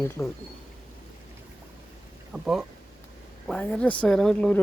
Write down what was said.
അപ്പോൾ ഭയങ്കര രസകരമായിട്ടുള്ള.